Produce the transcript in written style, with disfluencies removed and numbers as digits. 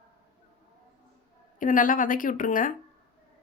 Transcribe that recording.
இதை நல்லா வதக்கி விட்ருங்க.